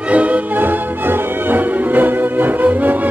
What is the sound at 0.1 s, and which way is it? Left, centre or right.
Music, right.